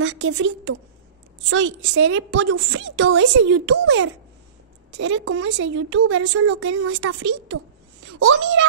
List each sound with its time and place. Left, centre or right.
0.0 s a woman's voice: right